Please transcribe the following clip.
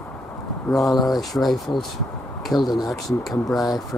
Royal Irish Rifles, killed in action, Cambrai,